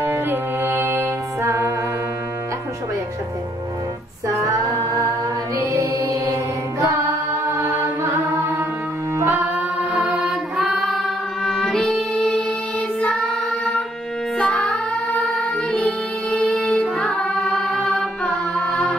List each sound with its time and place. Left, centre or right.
0.0 s music: right
4.5 s female singing: right
5.7 s music: right
7.4 s chant: right
10.0 s music: centre
13.0 s child singing: centre
14.4 s music: centre
15.8 s music: centre
17.2 s carnatic music: centre